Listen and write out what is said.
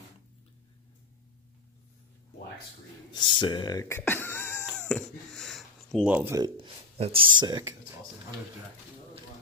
Black screen. Sick. Love it. That's sick. That's awesome. Oh, there's Jack.